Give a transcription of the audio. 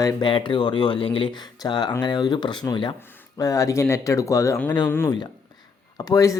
Battery കുറയോ അല്ലെങ്കിൽ അങ്ങനെ ഒരു പ്രശ്നവുമില്ല. അധികം നെറ്റ് എടുക്കുകയോ അത് അങ്ങനെയൊന്നുമില്ല. അപ്പോൾ.